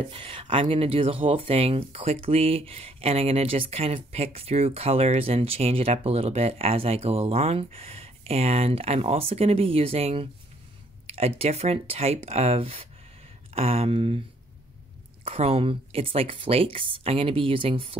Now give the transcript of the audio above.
I'm going to do the whole thing quickly, and I'm going to just kind of pick through colors and change it up a little bit as I go along. And I'm also going to be using a different type of chrome. It's like flakes. I'm going to be using